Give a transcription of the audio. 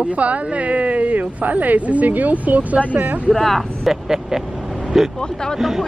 Eu falei, se seguiu o fluxo certo. Desgraça. O porto tava tão